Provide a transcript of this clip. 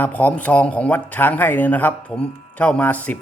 พร้อมซองของวัดช้างให้เลยนะครับ ผมเช่ามา10